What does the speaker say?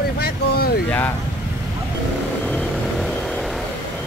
Đi phát coi. Dạ.